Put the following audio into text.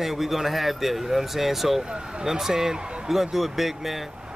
We're gonna have there, you know what I'm saying? So, you know what I'm saying? We're gonna do it big, man.